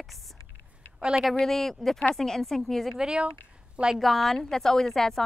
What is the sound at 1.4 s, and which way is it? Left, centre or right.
A woman's voice, centre.